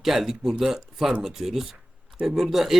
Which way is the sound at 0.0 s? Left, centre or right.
Centre.